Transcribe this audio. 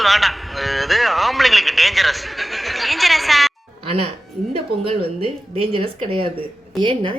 வேண்டாம், இது ஆம்பளைங்களுக்கு டேஞ்சரஸ். டேஞ்சரஸா? ஆனால் இந்த பொங்கல் வந்து டேஞ்சரஸ் கிடையாது. ஏன்னா